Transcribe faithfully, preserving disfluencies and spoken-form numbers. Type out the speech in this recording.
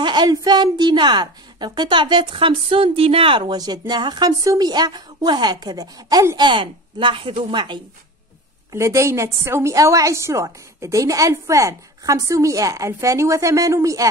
ألفان دينار، القطع ذات خمسون دينار وجدناها خمسمائة، وهكذا. الآن لاحظوا معي، لدينا تسعمائة وعشرون، لدينا ألفان، خمسمائة، ألفان وثمانمائة.